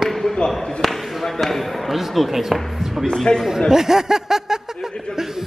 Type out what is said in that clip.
Quicker to just interact that in. I'll just do a case swap. It's probably easier. Case swap.